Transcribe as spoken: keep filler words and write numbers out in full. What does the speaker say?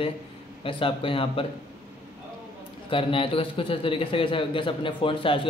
ऐसा आपको यहाँ पर करना है। तो कुछ इस तरीके से कैसे कैसे अपने फ़ॉन्ट साइज।